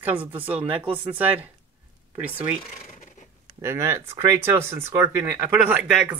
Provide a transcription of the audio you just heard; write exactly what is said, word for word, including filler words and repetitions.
Comes with this little necklace inside. Pretty sweet. Then that's Kratos and Scorpion. I put it like that because